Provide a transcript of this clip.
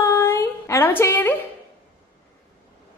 ఎడమ చెయ్యది.